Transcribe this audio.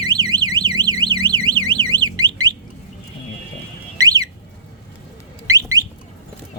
আচ্ছা।